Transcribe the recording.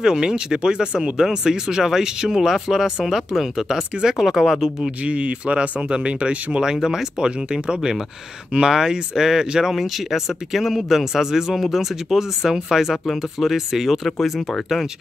Provavelmente, depois dessa mudança, isso já vai estimular a floração da planta, tá? Se quiser colocar o adubo de floração também para estimular ainda mais, pode, não tem problema. Mas, geralmente, essa pequena mudança, às vezes uma mudança de posição faz a planta florescer. E outra coisa importante,